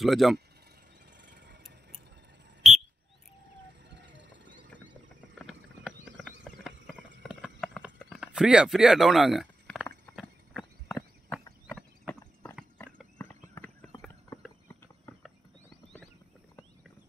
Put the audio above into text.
Slow jump. ஃப்ரீயாக down ஆகுங்க.